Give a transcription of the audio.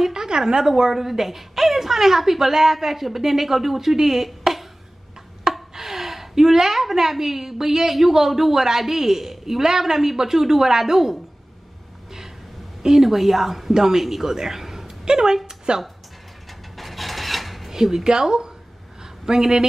I got another word of the day. Ain't it funny how people laugh at you, but then they go do what you did? You laughing at me, but yet you go do what I did. You laughing at me, but you do what I do. Anyway, y'all, don't make me go there. Anyway, so here we go. Bringing it